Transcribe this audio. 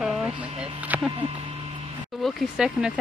My head. Wilkie's second attempt.